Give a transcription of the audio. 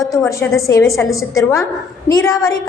ವರ್ಷದ ಸೇವೆ ಸಲ್ಲಿಸುತ್ತಿರುವ ನೀರಾವರಿ.